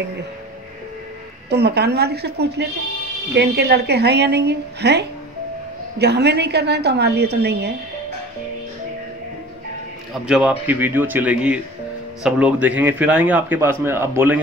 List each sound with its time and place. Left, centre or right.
1.5 s a woman's voice: right
10.2 s a man's voice: centre